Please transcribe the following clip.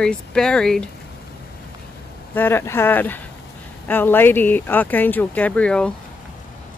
He's buried, that it had Our Lady Archangel Gabriel.